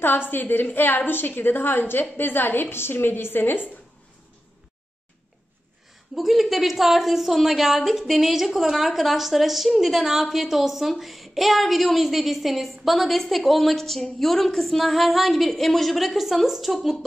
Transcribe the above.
Tavsiye ederim eğer bu şekilde daha önce bezelyeyi pişirmediyseniz. Bugünlük de bir tarifin sonuna geldik. Deneyecek olan arkadaşlara şimdiden afiyet olsun. Eğer videomu izlediyseniz bana destek olmak için yorum kısmına herhangi bir emoji bırakırsanız çok mutlu